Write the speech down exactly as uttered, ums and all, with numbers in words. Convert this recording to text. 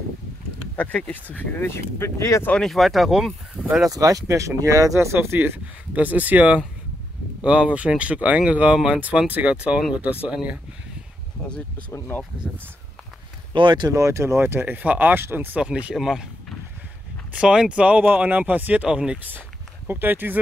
Da krieg ich zu viel. Ich gehe jetzt auch nicht weiter rum, weil das reicht mir schon hier. Also das, auf die, das ist hier, ja, wahrscheinlich ein Stück eingegraben, ein zwanziger Zaun wird das sein hier. Da sieht bis unten aufgesetzt. Leute, Leute, Leute, ey, verarscht uns doch nicht immer. Zäunt sauber und dann passiert auch nichts. Guckt euch diese